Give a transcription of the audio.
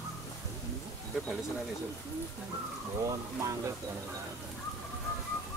Kowe bali Senin esuk. Mohon mangga.